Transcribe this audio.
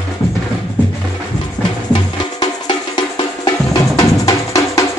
(no speech)